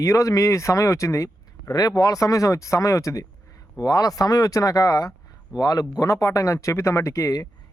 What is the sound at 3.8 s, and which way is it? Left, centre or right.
A man's voice, left.